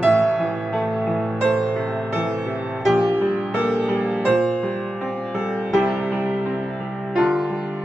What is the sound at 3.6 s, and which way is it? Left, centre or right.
Music, left.